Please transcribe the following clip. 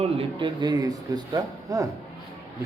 লিফটের যে স্পেসটা, হ্যাঁ।